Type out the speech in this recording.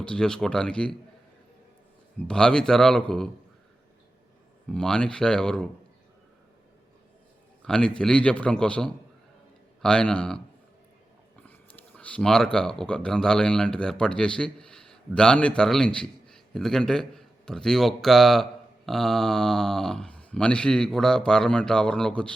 గుర్తు చేసుకోవటానికి, భావితరాలకు మానిక్ షా ఎవరు అని తెలియజెప్పడం కోసం ఆయన స్మారక ఒక గ్రంథాలయం లాంటిది ఏర్పాటు చేసి దాన్ని తరలించి, ఎందుకంటే ప్రతి ఒక్క మనిషి కూడా పార్లమెంట్ ఆవరణలోకి.